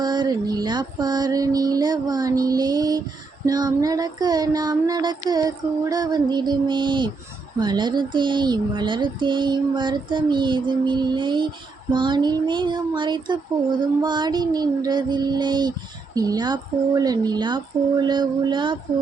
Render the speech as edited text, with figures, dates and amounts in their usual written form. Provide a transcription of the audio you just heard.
பாரு நிலா பாரு நீலவானிலே, நாம் நடக்க நாம் நடக்க கூட வந்திடுமே. வளரு தேயும் வளரு தேயும் வருத்தம் ஏதுமில்லை, வானில் மேகம் மறைத்த போதும் வாடி நின்றதில்லை. நிலா போல நிலா போல உலா.